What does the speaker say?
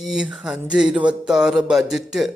ഈ 5/26 ബജറ്റ്.